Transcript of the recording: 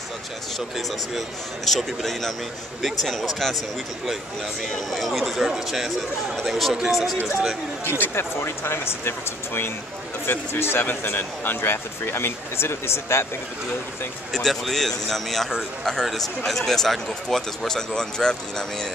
Our chance to showcase our skills and show people that, you know what I mean, Big Ten and Wisconsin, we can play, you know what I mean, and we deserve the chance, and I think we showcased our skills today. Do you think that 40 time is the difference between the 5th through 7th and an undrafted free? I mean, is it that big of a deal, you think? It definitely is, you know what I mean? I heard as best I can go fourth, as worst I can go undrafted, you know what I mean?